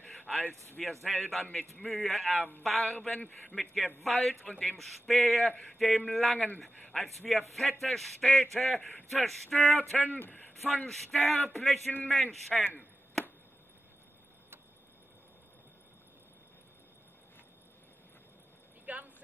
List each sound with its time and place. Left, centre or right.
1.0 s speech: centre
3.2 s a man's voice: left
3.5 s speech: centre
6.3 s a man's voice: left
6.8 s a man's voice: centre
7.2 s speech: centre
9.9 s speech: left
10.6 s speech: centre
11.1 s speech: centre
18.9 s a sound: right